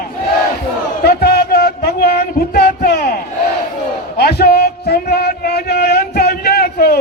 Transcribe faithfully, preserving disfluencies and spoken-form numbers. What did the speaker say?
तथागत भगवान बुद्धाचा, अशोक सम्राट राजा यांचा विजय असो.